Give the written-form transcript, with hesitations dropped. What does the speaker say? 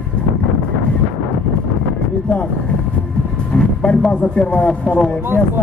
Итак, борьба за первое, второе место.